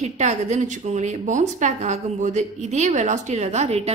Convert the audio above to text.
Hit ஆகுதுன்னு வச்சுக்கோங்களேன். Bounce back ஆகும்போது இதே வெலாசிட்டியில தான் ரிட்டர்ன்.